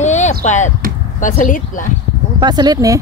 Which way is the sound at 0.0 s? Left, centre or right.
Left.